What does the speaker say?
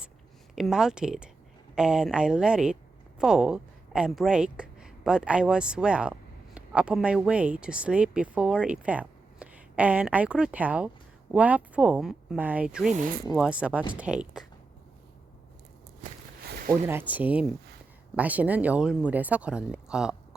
It melted, and I let it fall and break, but I was well upon my way to sleep before it fell, and I could tell what form my dreaming was about to take. 오늘 아침 마시는 여울물에서.